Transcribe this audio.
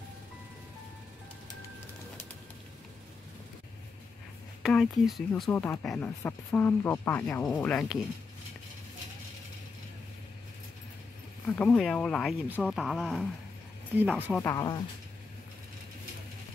佳之選個梳打餅啊，13個8有兩件。咁佢有奶鹽梳打啦，芝麻梳打啦。